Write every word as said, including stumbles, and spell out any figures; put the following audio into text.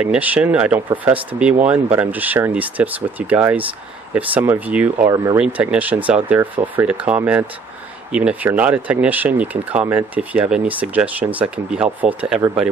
Technician. I don't profess to be one, but I'm just sharing these tips with you guys. If some of you are marine technicians out there, feel free to comment. Even if you're not a technician, you can comment if you have any suggestions that can be helpful to everybody.